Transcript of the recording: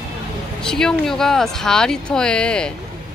식용유가 4리터에.